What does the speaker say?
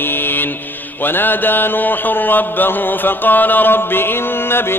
ونادى نوح ربه فقال رب إن ابني.